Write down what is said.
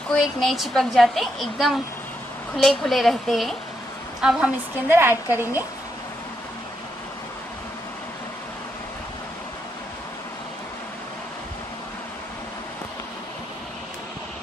को एक नहीं चिपक जाते, एकदम खुले खुले रहते हैं। अब हम इसके अंदर ऐड करेंगे।